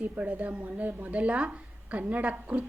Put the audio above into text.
ಪಡೆದ ಮೊದಲ ಕನ್ನಡ ಕೃತಿ.